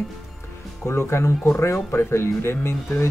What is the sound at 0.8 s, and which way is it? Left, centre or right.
Speech, left.